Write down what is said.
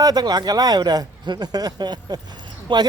ทั้งหลังก็ไล่บ่เด้อ ว่า